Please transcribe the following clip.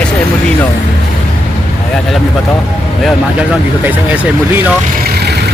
SM Molino. Ayan, alam niyo ba to? Ayan, mga dyan, dito tayo sa SM Molino.